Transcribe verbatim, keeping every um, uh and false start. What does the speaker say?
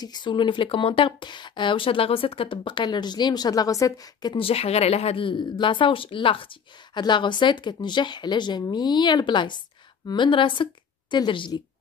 كيسولوني في les commentaires آه واش هاد la recette كتطبق على الرجلين، واش هاد la recette كتنجح غير على هاد البلاصة، واش لا أختي، هاد la recette كتنجح على جميع البلايص من راسك حتى لرجليك.